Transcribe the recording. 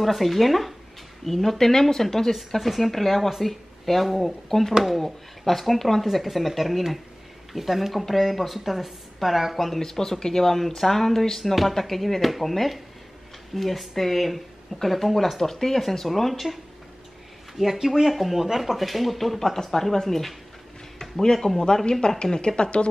Se llena y no tenemos, entonces casi siempre le hago así, las compro antes de que se me terminen. Y también compré bolsitas para cuando mi esposo que lleva un sándwich, no falta que lleve de comer. Y que le pongo las tortillas en su lonche. Y aquí voy a acomodar porque tengo todo patas para arriba, miren. Voy a acomodar bien para que me quepa todo.